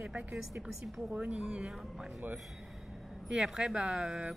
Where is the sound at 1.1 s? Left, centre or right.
Centre.